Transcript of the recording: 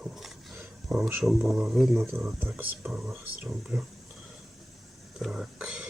Вам щоб було видно, то отак спалах зроблю. Так.